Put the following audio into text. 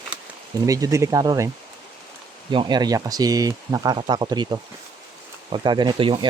Yun, medyo delikado rin yung area kasi nakakatakot rito. Pagka ganito yung